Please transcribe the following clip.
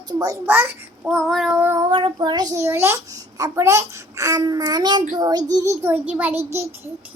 বসবো, বড় বড় বড় সেই হলে তারপরে আমি আর দই দিদি দই বাড়ি গিয়ে।